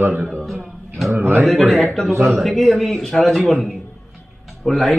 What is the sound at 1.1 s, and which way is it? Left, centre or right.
Speech, right.